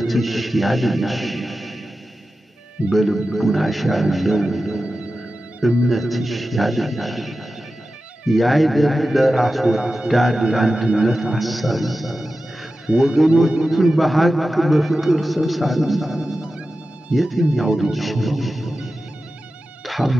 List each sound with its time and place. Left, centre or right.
0.0 s a man's voice: centre
2.9 s a man's voice: centre
4.8 s music: right
5.9 s a man's voice: centre
17.6 s speech: centre
17.9 s music: centre